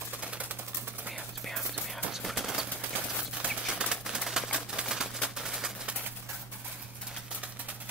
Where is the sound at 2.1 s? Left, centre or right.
Centre.